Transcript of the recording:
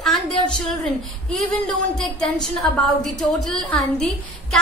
And their children even don't take tension about the total and the